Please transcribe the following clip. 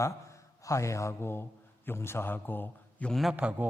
화해하고 용서하고 용납하고.